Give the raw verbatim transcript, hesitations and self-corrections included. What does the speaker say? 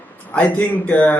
I think.